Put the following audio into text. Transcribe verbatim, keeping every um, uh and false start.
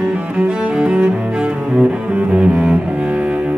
(no speech)